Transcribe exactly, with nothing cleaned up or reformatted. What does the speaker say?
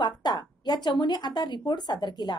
वागता या चमूने आता रिपोर्ट सादर केला.